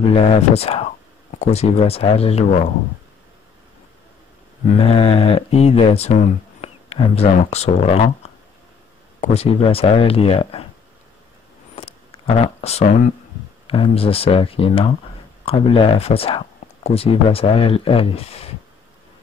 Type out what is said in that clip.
قبلها فتحة كتبت على الواو. مائدة همزة مكسورة كتبت على الياء. رأس همزة ساكنة قبلها فتحة كتبت على الألف.